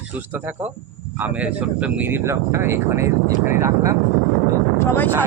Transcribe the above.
সুস্থ থাকো। আমি এই ছোট্ট মিনি ব্লগটা এখানে এখানে রাখলাম। তো সবাই।